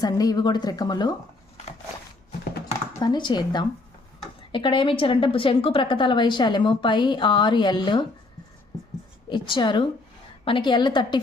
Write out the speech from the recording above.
అండి, ఇవి కూడా త్రికములు, కానీ చేద్దాం. ఇక్కడ ఏమి ఇచ్చారంటే శంకు ప్రక్కతల వైశాల్యము పై RL ఇచ్చారు. మనకి L 35.